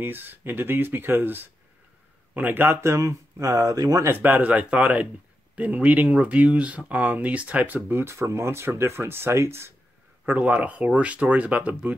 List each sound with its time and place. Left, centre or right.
0.0 s speech: right
4.0 s speech: right
10.2 s speech: right